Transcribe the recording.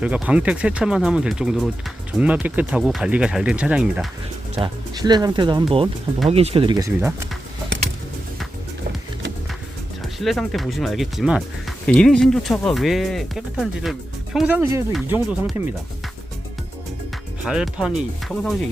저희가 광택 세차만 하면 될 정도로 정말 깨끗하고 관리가 잘 된 차량입니다. 자, 실내 상태도 한번 확인시켜 드리겠습니다. 자, 실내 상태 보시면 알겠지만 1인 신조차가 왜 깨끗한지를 평상시에도 이 정도 상태입니다. 발판이 평상시에.